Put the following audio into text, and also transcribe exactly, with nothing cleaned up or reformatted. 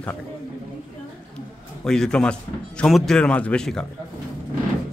খাবে, ওই দুটো মাছ, সমুদ্রের মাছ বেশি খাবে।